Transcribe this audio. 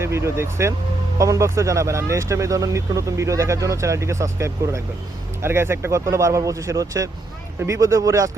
Video দেখছেন comment বক্সে জানাবেন। আর নেক্সট টাইম এই ধরনের নিত্য নতুন ভিডিও দেখার জন্য চ্যানেলটিকে সাবস্ক্রাইব করে রাখবেন। আর গাইস, একটা কথা হলো বারবার বলছি, সেটা হচ্ছে বিপদে পড়ে আজকে।